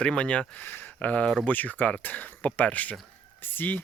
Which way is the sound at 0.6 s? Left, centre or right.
Left.